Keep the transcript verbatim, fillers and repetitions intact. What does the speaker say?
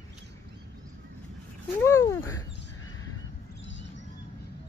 Woo!